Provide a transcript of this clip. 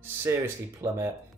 seriously plummet.